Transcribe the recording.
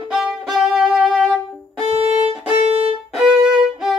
(no speech)